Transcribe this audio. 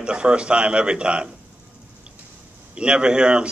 The first time, every time. You never hear him.